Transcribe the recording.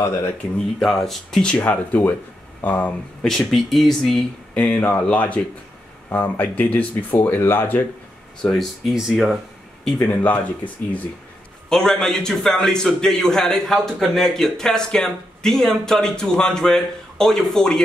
That I can teach you how to do it. It should be easy in Logic. I did this before in Logic, so it's easier. Even in Logic, it's easy. All right, my YouTube family, so there you had it, how to connect your Tascam DM3200 or your